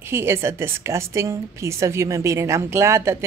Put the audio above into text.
He is a disgusting piece of human being, and I'm glad that